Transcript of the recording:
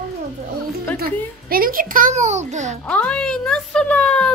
Oldu. Bakayım. Benimki tam oldu. Ay nasıl